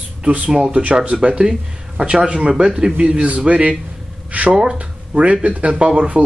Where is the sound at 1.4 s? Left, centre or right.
Centre.